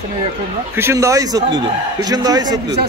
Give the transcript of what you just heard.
Sene yakın var. Kışın daha iyi satılıyordu. Kışın daha iyi satılıyordu. Güzel.